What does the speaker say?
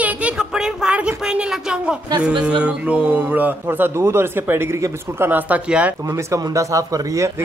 कपड़े फाड़ के पहनने लग जाऊंगा। थोड़ा सा दूध और इसके पेडिग्री के बिस्कुट का नाश्ता किया है, तो मम्मी इसका मुंडा साफ कर रही है।